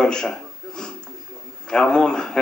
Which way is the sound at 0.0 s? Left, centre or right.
Centre.